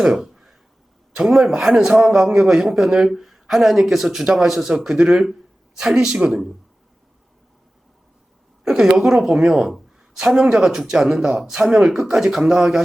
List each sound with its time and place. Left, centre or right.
0.0 s a sound: centre
1.3 s speech: centre
8.8 s speech: centre